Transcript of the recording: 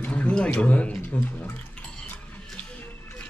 표현하기가 너무.